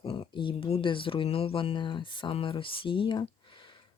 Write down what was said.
І буде зруйнована саме Росія.